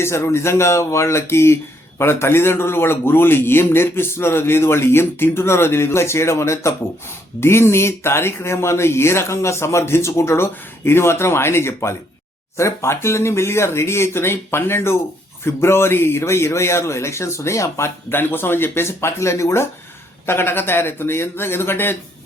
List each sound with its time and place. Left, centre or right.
0.0 s a man's voice: left